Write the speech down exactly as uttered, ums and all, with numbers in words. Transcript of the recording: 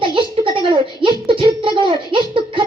ಎಷ್ಟು ಕತೆಗಳು, ಎಷ್ಟು ಚರಿತ್ರೆಗಳು, ಎಷ್ಟು.